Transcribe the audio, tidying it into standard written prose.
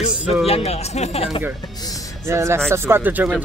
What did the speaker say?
Look younger. Look younger. Yeah, let's subscribe to German.